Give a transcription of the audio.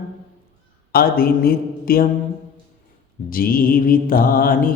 అది నిత్యం జీవితానికి.